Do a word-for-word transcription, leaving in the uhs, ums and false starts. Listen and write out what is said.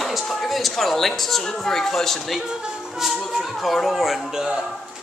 Everything's, everything's kind of linked, it's all very close and neat. We'll just work through the corridor and uh,